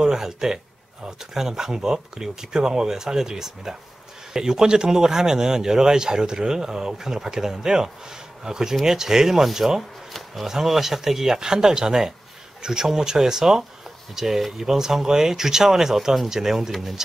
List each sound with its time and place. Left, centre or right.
0.0 s speech: centre